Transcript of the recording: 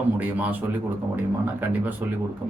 முடியுமா, சொல்லிக் கொடுக்க முடியுமானா கண்டிப்பாக சொல்லிக் கொடுக்க.